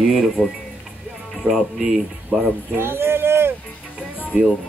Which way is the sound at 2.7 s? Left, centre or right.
Right.